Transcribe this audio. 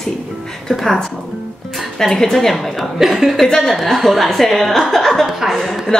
佢怕醜，但係佢真人唔係咁嘅，佢真人咧好大聲啦。係啊。